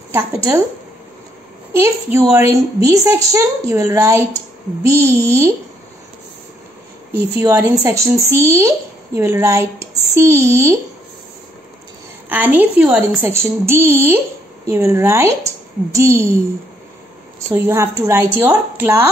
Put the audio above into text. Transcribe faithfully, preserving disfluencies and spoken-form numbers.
Capital. If you are in B section, you will write B. If you are in section C, you will write C. And if you are in section D, you will write D. So you have to write your class.